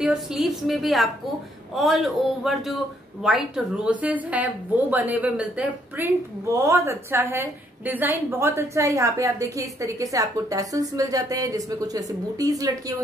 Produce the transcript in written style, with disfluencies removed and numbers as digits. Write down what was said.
और स्लीव्स में भी आपको ऑल ओवर जो व्हाइट रोजेस है वो बने हुए मिलते हैं। प्रिंट बहुत अच्छा है, डिजाइन बहुत अच्छा है। यहाँ पे आप देखिए इस तरीके से आपको टैसल्स मिल जाते हैं जिसमें कुछ ऐसे बूटीज लटकी हुई।